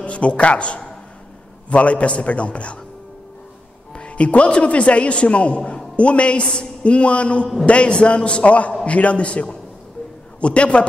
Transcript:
Se for o caso, vá lá e peça perdão para ela. Enquanto você não fizer isso, irmão, um mês, um ano, 10 anos, ó, girando em círculo. O tempo vai